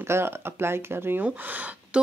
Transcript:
Apply कर रही हूँ। तो।